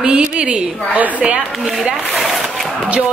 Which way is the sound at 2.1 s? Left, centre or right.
Centre.